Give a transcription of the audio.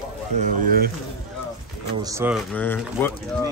Hell yeah. That what's up, man. What?